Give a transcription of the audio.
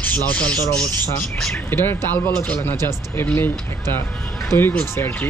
লাউ চালটার অবস্থা, এটা টাল বলা চলে না, জাস্ট এমনি একটা তৈরি করছে আর কি।